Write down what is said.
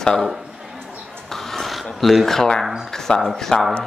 សូវឮខ្លាំងខ្សោយខ្សោយ។